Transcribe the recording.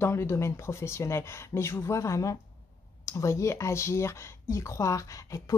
Dans le domaine professionnel. Mais je vous vois vraiment, vous voyez, agir, y croire, être